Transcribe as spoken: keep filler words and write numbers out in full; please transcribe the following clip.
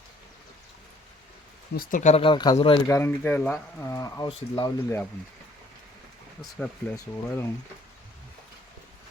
नुसतं खरा खरा खाजू राहील, कारण की त्याला अं, औषध लावलेलं आहे आपण. कसं काय फ्लॅश राहिलं मग.